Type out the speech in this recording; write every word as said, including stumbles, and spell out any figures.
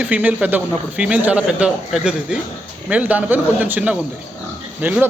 Female పెద్దగా ఉన్నప్పుడు female చాలా పెద్ద పెద్దది ఇది. మేల్ దానిపైన కొంచెం చిన్నగా ఉంది. మేల్ కూడా.